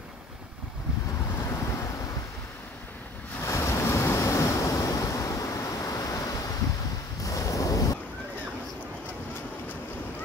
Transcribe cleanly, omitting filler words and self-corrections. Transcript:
(no speech)